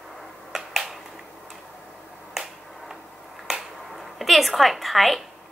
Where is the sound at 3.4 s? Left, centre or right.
Centre.